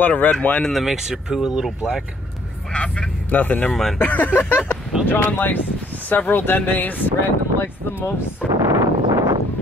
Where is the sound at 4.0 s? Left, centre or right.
Left.